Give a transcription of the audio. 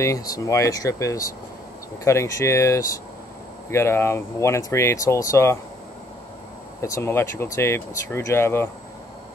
Some wire strippers, some cutting shears. We got a 1 3/8 hole saw. Got some electrical tape, a screwdriver.